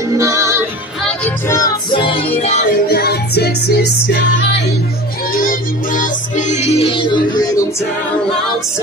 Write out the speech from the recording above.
I could drop straight out of that Texas sky. Heaven must be in a little town outside.